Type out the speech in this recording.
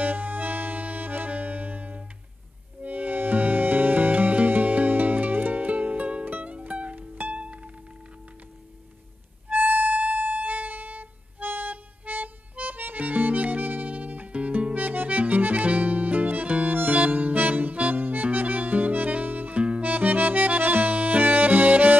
(no speech)